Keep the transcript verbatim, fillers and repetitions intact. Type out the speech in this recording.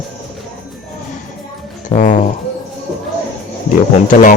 ก็ เดี๋ยวผมจะลอง